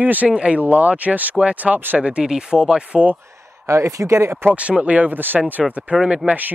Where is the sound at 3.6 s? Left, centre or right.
Right.